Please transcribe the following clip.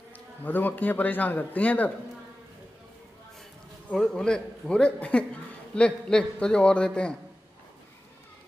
मधुमक्खियाँ परेशान करती हैं इधर। ओले भूरे ले ले तुझे और देते हैं।